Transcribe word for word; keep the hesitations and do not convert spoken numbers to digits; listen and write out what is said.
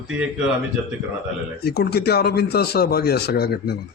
ती एक आम्ही जप्त करण्यात आलेलं आहे. एकूण किती आरोपींचा सहभाग या सगळ्या घटनेमध्ये?